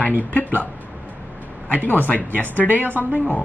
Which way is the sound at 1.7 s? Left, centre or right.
Left.